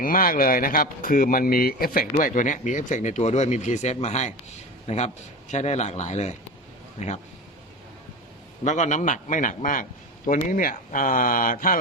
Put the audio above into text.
มากเลยนะครับ คือมันมีเอฟเฟกต์ด้วยตัวนี้มีเอฟเฟกต์ในตัวด้วยมี preset มาให้ นะครับ ใช้ได้หลากหลายเลย นะครับ แล้วก็น้ำหนักไม่หนักมาก ตัวนี้เนี่ย ถ้า